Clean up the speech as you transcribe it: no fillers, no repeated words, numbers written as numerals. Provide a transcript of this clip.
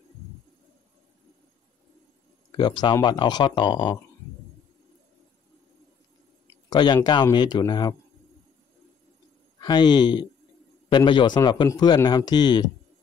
เกือบ3 วัตต์เอาข้อต่อออก ก็ยัง9 เมตรอยู่นะครับ ให้ เป็นประโยชน์สำหรับเพื่อนๆนะครับที่